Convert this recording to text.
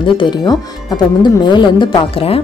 தெரியும். அப்போ வந்து மேலேருந்து பார்க்குறேன்.